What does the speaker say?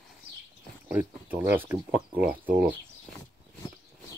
Vittu, oli äsken pakko lähteä ulos.